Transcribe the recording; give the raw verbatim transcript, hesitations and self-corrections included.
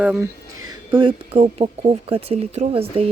Велика упаковка, це літрова, здається.